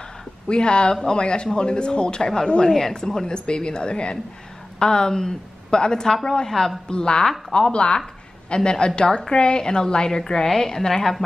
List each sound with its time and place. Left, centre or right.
0.5 s a woman's voice: left
6.9 s a woman's voice: left